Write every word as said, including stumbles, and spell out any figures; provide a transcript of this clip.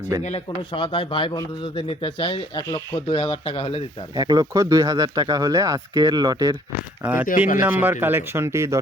সিঙ্গেলে কোনো সহায় ভাই বন্ধু যদি নিতে চায়, এক লক্ষ দুই হাজার টাকা হলে দিতে পারবে। এক লক্ষ দুই হাজার টাকা হলে আজকের লটের আহ, দ্বিতীয় তিন নাম্বার কালেকশনটি। কালেকশনটি।